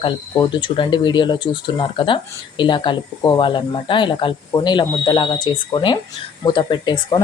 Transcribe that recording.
కలుపుకోవద్దు. చూడండి, వీడియోలో చూస్తున్నారు కదా, ఇలా కలుపుకోవాలన్నమాట. ఇలా కలుపుకొని ఇలా ముద్దలాగా చేసుకొని మూత పెట్టేసుకొని.